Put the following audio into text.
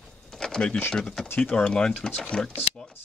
Making sure that the teeth are aligned to its correct slots.